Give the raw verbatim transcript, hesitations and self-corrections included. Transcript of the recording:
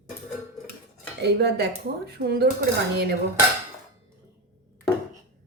এইবার দেখো সুন্দর করে বানিয়ে নেব।